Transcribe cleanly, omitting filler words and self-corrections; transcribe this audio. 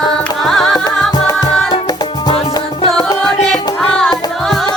আমার অন্তরে ভালো।